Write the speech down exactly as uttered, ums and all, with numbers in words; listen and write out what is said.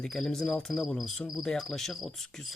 Elimizin altında bulunsun. Bu da yaklaşık otuz küsur.